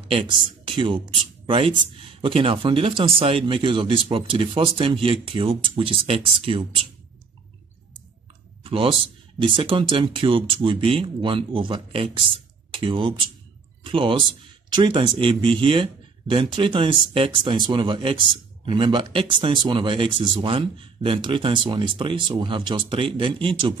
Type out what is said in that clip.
X cubed, right? Okay, now from the left hand side, make use of this property. The first term here cubed, which is x cubed, plus the second term cubed will be 1 over x cubed, plus 3 times ab here, then 3 times x times 1 over x. Remember, x times 1 over x is 1, then 3 times 1 is 3, so we have just 3, then into